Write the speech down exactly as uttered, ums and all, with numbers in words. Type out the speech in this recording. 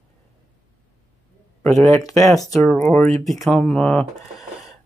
Better act faster or you become uh,